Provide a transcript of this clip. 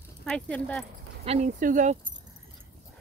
Hi, Simba. I mean, Sugo.